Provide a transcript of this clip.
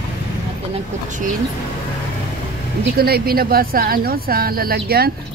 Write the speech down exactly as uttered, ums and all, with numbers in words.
Natin ang kutsin. Hindi ko na ibinaba sa ano, sa lalagyan.